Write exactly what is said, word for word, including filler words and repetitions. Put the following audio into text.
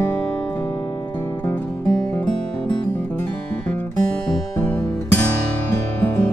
(no speech)